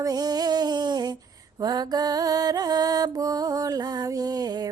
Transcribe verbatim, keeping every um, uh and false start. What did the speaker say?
વગર બોલાવે.